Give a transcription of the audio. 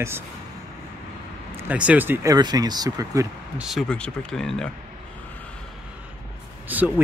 Nice. Like seriously, everything is super good and super, super clean in there. So we